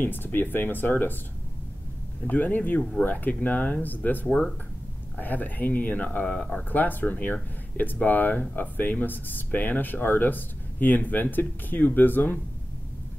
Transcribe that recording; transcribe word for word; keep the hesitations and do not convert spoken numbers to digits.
Means to be a famous artist. And do any of you recognize this work? I have it hanging in uh, our classroom here. It's by a famous Spanish artist. He invented Cubism.